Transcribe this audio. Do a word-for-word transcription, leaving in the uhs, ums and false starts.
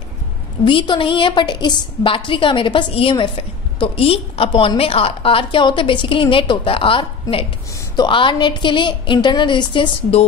We तो नहीं है बट इस बैटरी का मेरे पास E M F है, तो ई अपॉन में आर। आर क्या होता है? बेसिकली नेट होता है, आर नेट। तो आर नेट के लिए इंटरनल रेजिस्टेंस दो।